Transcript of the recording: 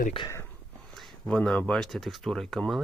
Вона, бачите, текстура яка маленька.